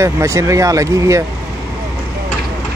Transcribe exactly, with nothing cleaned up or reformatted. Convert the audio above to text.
Machinery यहाँ लगी हुई है।